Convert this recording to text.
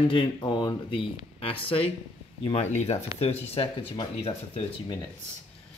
Depending on the assay, you might leave that for 30 seconds, you might leave that for 30 minutes.